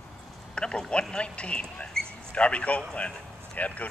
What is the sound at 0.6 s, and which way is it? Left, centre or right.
Speech, centre.